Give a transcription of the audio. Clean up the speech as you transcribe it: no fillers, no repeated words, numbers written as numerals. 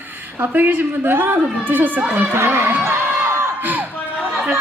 앞에 계신 분들 하나도 못 드셨을 것 같아요.